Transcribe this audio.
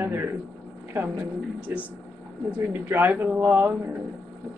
Come and just as we'd be driving along or.